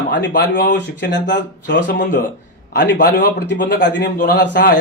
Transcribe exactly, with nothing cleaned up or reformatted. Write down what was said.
आणि बालविवाह व शिक्षण यांचा सहसंबंध आणि बालविवाह प्रतिबंधक अधिनियम दोन हजार सहा.